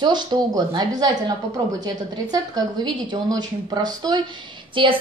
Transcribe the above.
Все что угодно. Обязательно попробуйте этот рецепт. Как вы видите, он очень простой. Тесто.